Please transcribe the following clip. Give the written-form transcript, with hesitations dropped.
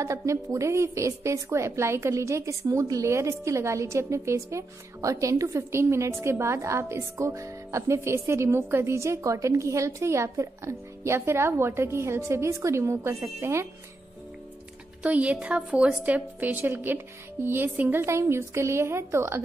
अपने पूरे ही फेस पे इसको अप्लाई कर लीजिए, एक स्मूथ लेयर इसकी लगा लीजिए अपने फेस पे और 10 to 15 minutes के बाद आप इसको अपने फेस से रिमूव कर दीजिए कॉटन की हेल्प से या फिर आप वाटर की हेल्प से भी इसको रिमूव कर सकते हैं। तो ये था 4 step facial kit. ये single time use के लिए है। तो अगर